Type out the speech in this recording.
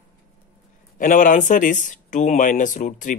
And our answer is 2 minus root 3.